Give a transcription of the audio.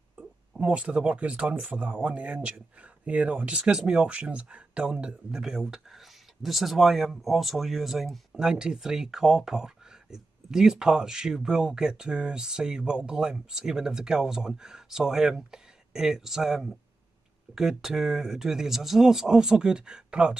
Most of the work is done for that on the engine. You know, it just gives me options down the build. This is why I'm also using 93 copper. These parts you will get to see little glimpse, even if the cowl's on. So it's good to do these. It's also good practice.